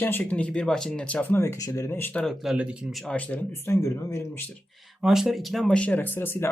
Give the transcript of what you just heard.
Üçgen şeklindeki bir bahçenin etrafına ve köşelerine eşit aralıklarla dikilmiş ağaçların üstten görünümü verilmiştir. Ağaçlar 2'den başlayarak sırasıyla.